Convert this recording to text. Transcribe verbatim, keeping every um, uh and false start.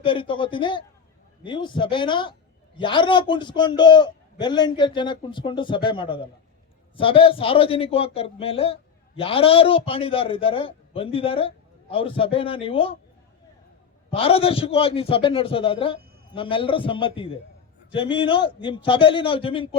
ಜವಾಬ್ದಾರಿ ತಗೋತೀನಿ. ನೀವು ಸಭೆನ ಯಾರನ್ನೋ ಕುಂಡಿಸ್ಕೊಂಡು, ಬೆರಳೆಣಿಕೆ ಜನ ಕುಂಡಿಸ್ಕೊಂಡು ಸಭೆ ಮಾಡೋದಲ್ಲ. ಸಭೆ ಸಾರ್ವಜನಿಕವಾಗಿ ಕರೆದ ಮೇಲೆ ಯಾರು ಪಾಣಿದಾರರಿದ್ದಾರೆ, ಬಂದಿದ್ದಾರೆ, ಅವ್ರ ಸಭೆನ ನೀವು ಪಾರದರ್ಶಕವಾಗಿ ನೀವು ಸಭೆ ನಡೆಸೋದಾದ್ರೆ ನಮ್ಮೆಲ್ಲರ ಸಮ್ಮತಿ ಇದೆ. ಜಮೀನು ನಿಮ್ ಸಭೆಯಲ್ಲಿ ನಾವು ಜಮೀನು.